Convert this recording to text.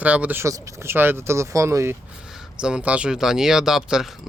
Треба буде щось, підключаю до телефону і завантажую дані. Є адаптер.